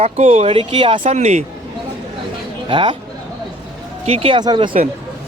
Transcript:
কাকু, এটি কি আচার নি? হ্যাঁ, কি কি আচার বেচেন?